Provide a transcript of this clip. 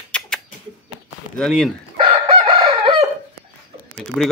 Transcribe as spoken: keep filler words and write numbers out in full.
Coisa linda. Muito obrigado.